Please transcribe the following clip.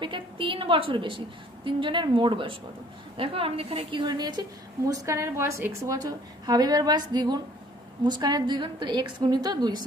3 বছর বেশি, তিনজনের মোট বয়স কত? দেখো আমি এখানে কি ধরে নিয়েছি, মুস্কানের বয়স এক্স বছর, হাবিবের বয়স দ্বিগুণ, মুস্কানের দ্বিগুণ, তো এক্স গুণিত 2।